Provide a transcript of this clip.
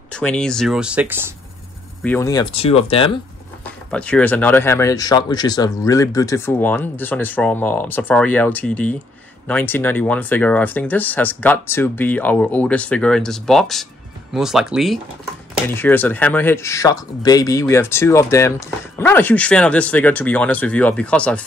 2006. We only have two of them. But here is another hammerhead shark, which is a really beautiful one. This one is from Safari Ltd. 1991 figure. I think this has got to be our oldest figure in this box, most likely. And here's a hammerhead shark baby. We have two of them. I'm not a huge fan of this figure, to be honest with you, because I